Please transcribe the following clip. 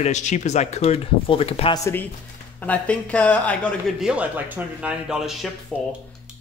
As cheap as I could for the capacity. And I think I got a good deal at like $290 shipped for.